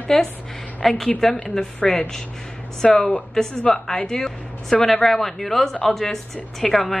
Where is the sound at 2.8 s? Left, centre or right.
Centre.